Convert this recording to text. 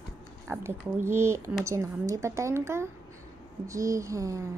अब देखो ये मुझे नाम नहीं पता इनका, ये हैं।